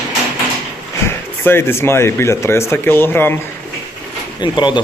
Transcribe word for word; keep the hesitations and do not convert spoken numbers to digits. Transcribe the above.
Цей десь має біля трьохсот кілограмів. Він, правда,